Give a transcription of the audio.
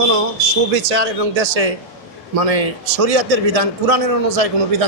কোনো সুবিচার এবং দেশে মানে শরীয়তের বিধান, কোরআনের অনুযায়ী কোনো বিধান।